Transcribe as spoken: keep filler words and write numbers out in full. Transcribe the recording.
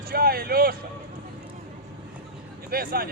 Чай, Льоша. Іди, Саня.